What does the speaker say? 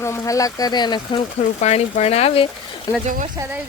હાલા કરે અને ઘણું ખરું પાણી પણ આવે. અને જો વરસાદ આવી.